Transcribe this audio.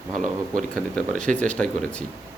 ভালোভাবে পরীক্ষা দিতে পারে সেই চেষ্টাই করেছি।